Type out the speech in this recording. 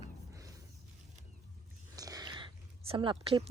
สำหรับคลิป